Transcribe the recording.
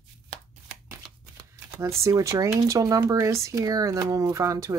Let's see what your angel number is here, and then we'll move on to